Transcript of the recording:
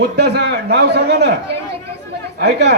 मुद्दा नाव सांगा ना. यांच्या केसमध्ये. ऐका.